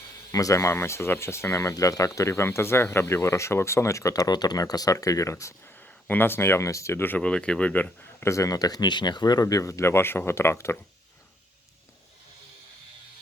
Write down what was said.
Ми займаємося запчастинами для тракторів МТЗ, граблів ворошилок Сонечко та роторної косарки Віракс. У нас в наявності дуже великий вибір резинотехнічних виробів для вашого трактору.